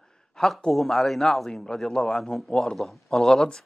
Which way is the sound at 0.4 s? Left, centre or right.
Centre.